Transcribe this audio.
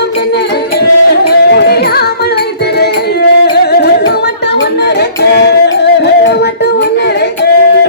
முடியாமல் வைத்திரு. ஒண்ணு மட்டும் ஒண்ணு இருக்கு, ஒண்ணு மட்டும் ஒண்ணு இருக்கு.